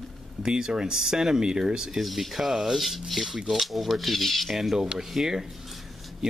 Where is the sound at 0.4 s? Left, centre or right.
Centre.